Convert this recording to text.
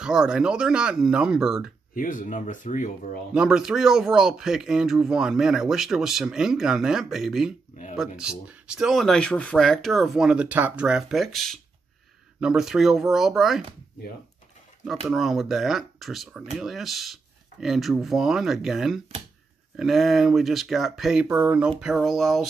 card. I know they're not numbered. He was a number 3 overall. Number 3 overall pick, Andrew Vaughn. Man, I wish there was some ink on that, baby. Yeah, but cool. Still a nice refractor of one of the top draft picks. Number 3 overall, Bry? Yeah. Nothing wrong with that. Tris Ornelius. Andrew Vaughn again. And then we just got paper, no parallels.